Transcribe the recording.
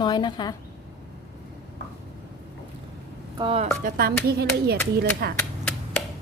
น้อยนะคะ ก็จะตำพริกให้ละเอียดดีเลยค่ะ